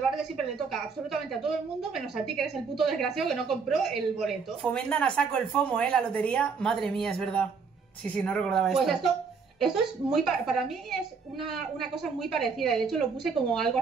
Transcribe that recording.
Bar de siempre le toca absolutamente a todo el mundo, menos a ti, que eres el puto desgraciado que no compró el boleto. Fomentan a saco el FOMO, ¿eh? La lotería. Madre mía, es verdad. Sí, no recordaba esto. Pues esto es muy, para mí es una cosa muy parecida. De hecho, lo puse como algo.